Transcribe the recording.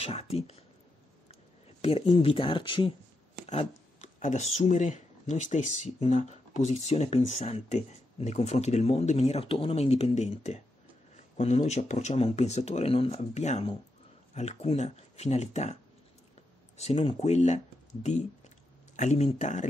Lasciati per invitarci ad assumere noi stessi una posizione pensante nei confronti del mondo in maniera autonoma e indipendente. Quando noi ci approcciamo a un pensatore non abbiamo alcuna finalità se non quella di alimentare.